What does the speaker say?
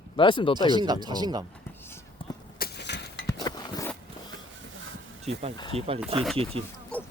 나였으면 넣었다 이거지. 자신감, 자신감. 뒤에 빨리, 뒤에 빨리, 뒤에 뒤에 뒤에.